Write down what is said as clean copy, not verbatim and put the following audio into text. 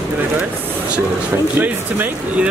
Here we go. Cheers, thank you. Very easy to make. You